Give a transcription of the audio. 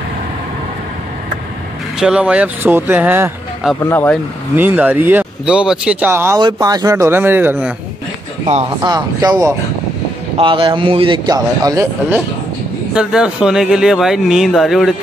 चलो भाई अब सोते हैं अपना, भाई नींद आ रही है। 2 बज के 4, हाँ वही 5 मिनट हो रहे हैं मेरे घर में। हाँ हाँ क्या हुआ, आ गए हम मूवी देख के आ गए। अले अले चलते हैं अब सोने के लिए भाई, नींद आ रही है बड़ी।